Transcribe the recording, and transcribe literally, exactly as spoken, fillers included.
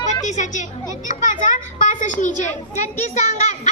बत्तीसाचे, छत्तीस पाचा पासष्टीचे, छत्तीस सांगा.